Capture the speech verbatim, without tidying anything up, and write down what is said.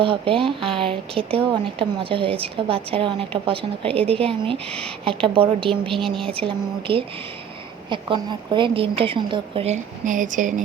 হবে আর খেতেও অনেকটা মজা হয়েছিল, বাচ্চারা অনেকটা পছন্দ করে। এদিকে আমি একটা বড় ডিম ভেঙে নিয়েছিলাম মুরগির, এক কর্নার করে ডিমটা সুন্দর করে নেড়ে চেড়ে।